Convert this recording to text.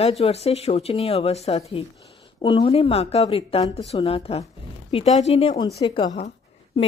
ज्वर से शोचनीय अवस्था थी। उन्होंने माँ का वृत्तांत सुना था। पिताजी ने उनसे कहा,